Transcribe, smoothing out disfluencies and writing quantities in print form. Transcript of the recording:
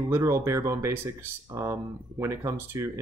Literal barebone basics when it comes to